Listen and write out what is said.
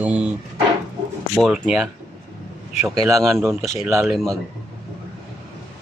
Yung bolt niya. So kailangan doon kasi ilalim mag.